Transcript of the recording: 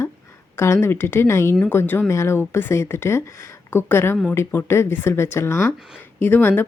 கலந்து விட்டுட்டு நான் இன்னும் கொஞ்சம் மேலே உப்பு சேர்த்துட்டு குக்கரை மூடி போட்டு விசில் வச்சிடலாம். இது வந்து.